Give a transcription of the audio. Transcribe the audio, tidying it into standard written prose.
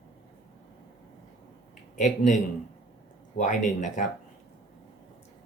X 1 y 1นะครับ